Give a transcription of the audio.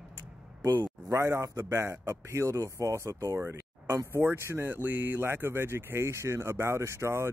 Boom. Right off the bat, appeal to a false authority. Unfortunately, lack of education about astrology.